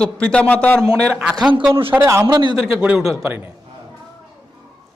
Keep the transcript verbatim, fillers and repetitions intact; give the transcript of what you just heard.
তো পিতামাতার মনের আকাঙ্ক্ষা অনুসারে আমরা নিজেদেরকে গড়ে উঠতে পারি না।